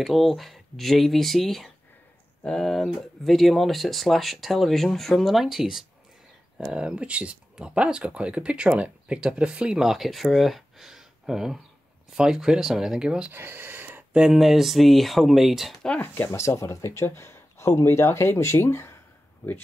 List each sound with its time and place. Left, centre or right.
0.0 s speech: centre
13.3 s a sound: right
14.1 s speech: centre
16.0 s speech: left